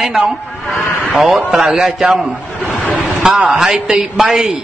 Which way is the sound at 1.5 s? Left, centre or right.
Centre.